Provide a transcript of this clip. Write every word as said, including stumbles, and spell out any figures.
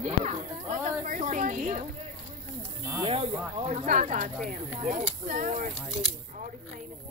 Thank you. Now you Sci-Fi Channel. It is corny. All these famous.